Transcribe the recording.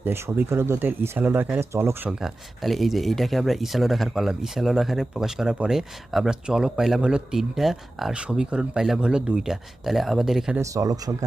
যে সমীকরণ দ্বয়ের ইসালন আকারে চলক সংখ্যা। তাহলে এই যে এইটাকে আমরা ইসালন আকার করলাম, ইসালন আকারে প্রকাশ করার পরে আমরা চলক পাইলাম হলো তিনটা আর সমীকরণ পাইলাম হলো দুইটা। তাহলে আমাদের এখানে চলক সংখ্যা।